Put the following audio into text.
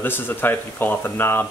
This is the type you pull off the knob.